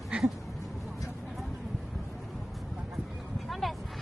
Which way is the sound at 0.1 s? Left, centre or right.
Centre.